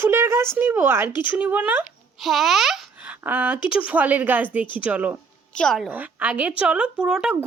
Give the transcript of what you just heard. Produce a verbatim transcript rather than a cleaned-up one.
ফুলের গাছ নিব, আর কিছু নিব না? হ্যাঁ। আহ, কিছু ফলের গাছ দেখি চলো। চলো। আগে চলো পুরোটা।